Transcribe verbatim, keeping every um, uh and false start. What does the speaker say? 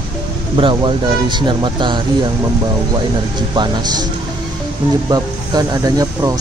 Berawal dari sinar matahari yang membawa energi panas, menyebabkan adanya proses.